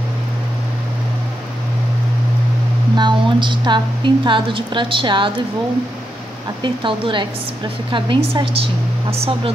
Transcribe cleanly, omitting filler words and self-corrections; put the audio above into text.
Na onde tá pintado de prateado e vou apertar o durex para ficar bem certinho. A sobra